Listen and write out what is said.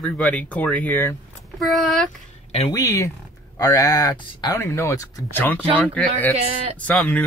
Everybody, Corey here. Brooke. And we are at, I don't even know, it's Junk Market. It's something new.